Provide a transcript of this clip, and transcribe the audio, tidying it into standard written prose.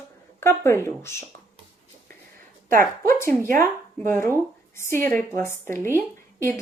Капелюшок. Так, потім я беру сірий пластилін і